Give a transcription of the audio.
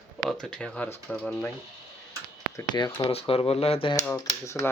অত টাকা খরচ করবার নাই। তো টাকা খরচ করবার লাগে দেখা অত কিছু।